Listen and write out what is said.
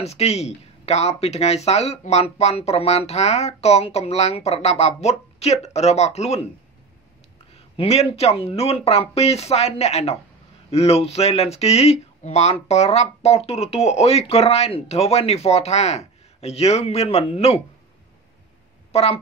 ស្គីកាលពីថ្ងៃសៅរ៍បានប៉ាន់ប្រមាណថាកងកម្លាំងប្រដាប់អាវុធជាតិរបស់ខ្លួនមានចំនួន7សែននាក់ឯណោះ។ លោក Zelensky បានប្រាប់ប៉ុស្តិ៍ទូរទស្សន៍អ៊ុយក្រែន24ថាយើងមានមនុស្ស